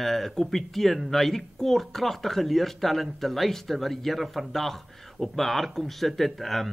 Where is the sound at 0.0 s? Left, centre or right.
Centre.